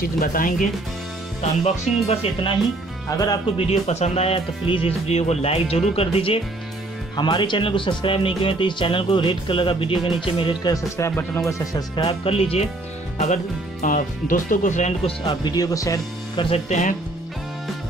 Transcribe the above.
चीज़ बताएंगे। तो अनबॉक्सिंग बस इतना ही। अगर आपको वीडियो पसंद आया तो प्लीज़ इस वीडियो को लाइक ज़रूर कर दीजिए। हमारे चैनल को सब्सक्राइब नहीं किए तो इस चैनल को रेड कलर का वीडियो के नीचे में red colour subscribe button होगा, सब्सक्राइब कर लीजिए। अगर दोस्तों को, फ्रेंड को आप वीडियो को शेयर कर सकते हैं।